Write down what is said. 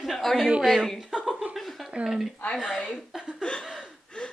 Are you ready? No, I'm not ready. I'm ready.